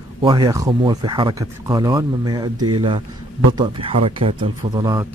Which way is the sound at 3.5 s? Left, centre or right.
Centre.